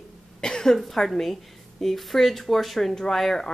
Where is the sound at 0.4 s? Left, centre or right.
Centre.